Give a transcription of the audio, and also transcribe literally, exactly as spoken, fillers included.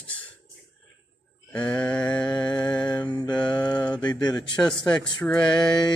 And uh, they did a chest x-ray.